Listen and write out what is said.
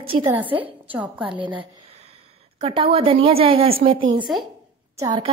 अच्छी तरह से चॉप कर लेना है। कटा हुआ धनिया जाएगा इसमें 3 से 4 का।